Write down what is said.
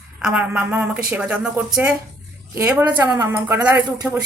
আমার মাম্মাম আমাকে সেবা যত্ন করছে। কে বলেছে আমার মাম্মাম করে? দাঁড়া একটু উঠে বসি।